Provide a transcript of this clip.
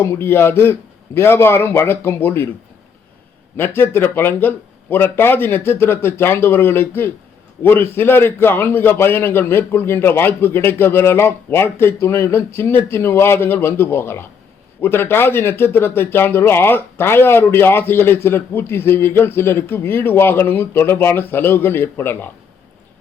முடியாது. வியாபாரம் வழக்கம் போல் இருக்கும். நட்சத்திர பலன்கள். புரட்டாதி நட்சத்திரத்தை சார்ந்தவர்களுக்கு ஒரு சிலருக்கு ஆன்மீக பயணங்கள் மேற்கொள்கின்ற வாய்ப்பு கிடைக்க பெறலாம். வாழ்க்கை துணையுடன் சின்ன சின்ன விவாதங்கள் வந்து போகலாம். உத்திரட்டாதி நட்சத்திரத்தை சார்ந்தவர்கள் தாயாருடைய ஆசைகளை சிலர் பூர்த்தி செய்வீர்கள். சிலருக்கு வீடு வாகனங்கள் தொடர்பான செலவுகள் ஏற்படலாம்.